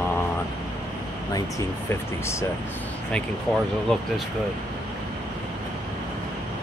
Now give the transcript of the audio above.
On 1956. Making cars that look this good.